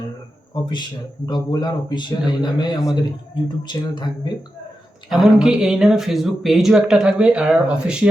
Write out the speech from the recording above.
Official, RR official, এই নামে আমাদের ইউটিউব চ্যানেল থাকবে। এমনকি এই নামে ফেসবুক পেজও একটা থাকবে আর অফিসিয়াল।